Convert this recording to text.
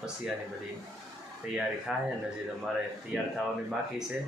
પછી આની બધી તૈયારી થાય અને હજી તમારે તૈયાર થવાની બાકી છે.